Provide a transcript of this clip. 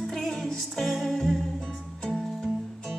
Tristes.